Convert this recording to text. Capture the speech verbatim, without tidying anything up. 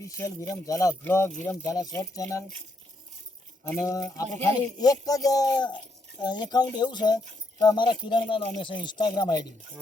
Official, Viram Jhala blog, Viram Jhala short channel. અને આપણું ખાલી એક જ એકાઉન્ટ એવું છે કે અમારા કિરણના નામે છે ઇન્સ્ટાગ્રામ આઈડી.